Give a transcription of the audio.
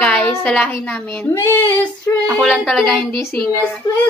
Guys, sa lahi namin. Ako lang talaga hindi singer.